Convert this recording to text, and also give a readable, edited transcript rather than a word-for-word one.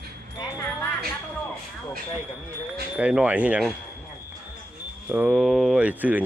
ไก่น้อยเฮ็ดหยัง โอ้ย ซื้อ